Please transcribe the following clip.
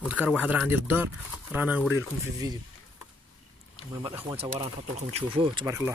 وذكر واحد راه عندي في الدار، رانا نوري لكم في الفيديو. المهم الاخوان تا راه نحط لكم تشوفوه تبارك الله.